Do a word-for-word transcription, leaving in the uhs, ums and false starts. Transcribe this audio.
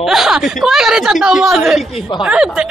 声が出ちゃった、思わず。うんって。